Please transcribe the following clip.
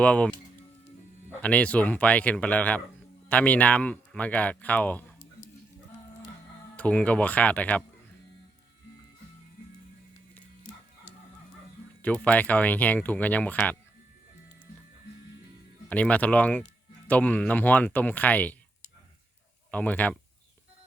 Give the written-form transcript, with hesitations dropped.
ว่าผม อันนี้สุมไฟขึ้นไปแล้วครับ ถ้ามีน้ำมันก็เข้า ถุงก็บ่ขาดนะครับ จุไฟเข้าแห้งๆถุงก็ยังบ่ขาด อันนี้มาทดลองต้มน้ำฮ้อนต้มไข่ ลองมือครับ